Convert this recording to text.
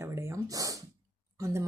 விடயம். அந்த.